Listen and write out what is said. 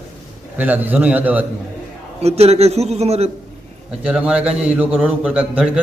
પહેલાં જૂની અદાવતમાં. અત્યારે કઈ શું હતું તમારે? અત્યારે અમારે કાંઈ નહીં, એ લોકો રોડ ઉપર કાંઈક ધડ.